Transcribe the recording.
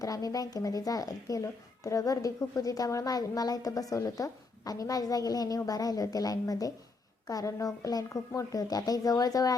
तर आम्ही बँकेमध्ये गेलो तर गर्दी खूप होती, त्यामुळे मला इथं बसवलं होतं आणि माझ्या जागेला ह्यांनी उभा राहिले होते लाईनमध्ये, कारण लाईन खूप मोठी होती. आता ही जवळजवळ.